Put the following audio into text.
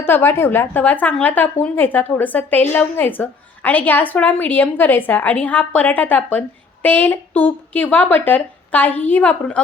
तवा ठेवला, तवा चांगला तापवून घ्यायचा, थोडंसं तेल लावून घ्यायचं आणि गॅस थोडा मीडियम करायचा आणि हा पराठा आपण तेल, तूप किंवा बटर काहीही वापरून.